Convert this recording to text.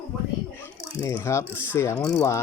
นี่ครับเสียงมันหวาน